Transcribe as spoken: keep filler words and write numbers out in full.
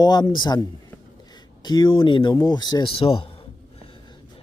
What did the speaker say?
호암산 기운이 너무 세서.